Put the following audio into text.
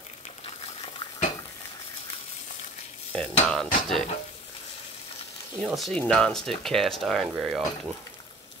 And non-stick. You don't see non-stick cast iron very often.